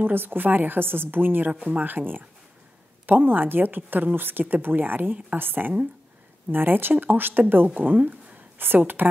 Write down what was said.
Разговаряха с буйни ръкомахания. По-младият от търновските боляри, Асен, наречен още Белгун, се отправи.